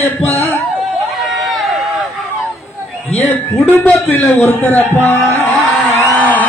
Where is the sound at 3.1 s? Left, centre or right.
Left.